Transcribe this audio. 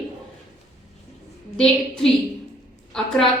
Day 3, 11.